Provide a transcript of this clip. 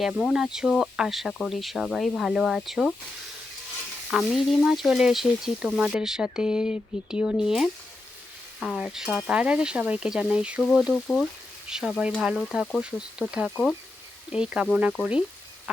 কেমন আছো? আশা করি সবাই ভালো আছো। আমি রিমা চলে এসেছি তোমাদের সাথে ভিডিও নিয়ে। আর তার আগে সবাইকে জানাই শুভ দুপুর। সবাই ভালো থাকো, সুস্থ থাকো, এই কামনা করি।